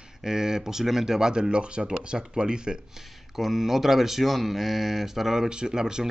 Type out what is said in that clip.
Posiblemente Battlelog se actualice con otra versión, estará la versión.